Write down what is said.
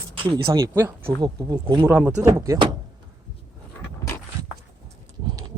좀 이상이 있고요. 조수석 부분 고무로 한번 뜯어볼게요.